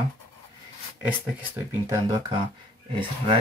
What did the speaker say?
Este que estoy pintando acá es